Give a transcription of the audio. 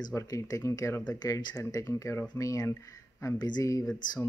Working, taking care of the kids and taking care of me, and I'm busy with so